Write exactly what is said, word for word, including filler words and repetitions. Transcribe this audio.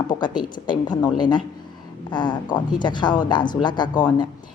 ปกติจะเต็มถนนเลยนะ ก่อนที่จะเข้าด่านศุลกากรเนี่ย